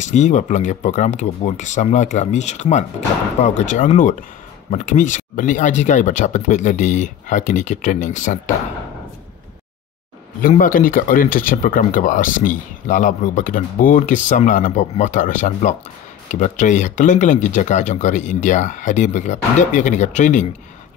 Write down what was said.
Sngi ba pelang ya program ki babun ki samla ki mi shakmat ba ki pau ke jang nut man kmi beli aji kai ba chapan pet ladi hakini ki training center. Lengba kani ka orientation program ke ba asni lalap ru bakidan bon ki samla na bob mota rashan block ki ba trei keleng-keleng ki jaga jongkari India hadir ba ki pendep ya kani ka training.